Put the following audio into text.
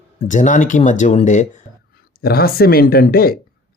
జనానికి మధ్య ఉండే రహస్యం ఏంటంటే,